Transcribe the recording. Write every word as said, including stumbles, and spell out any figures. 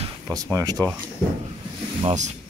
Посмотрим, что у нас.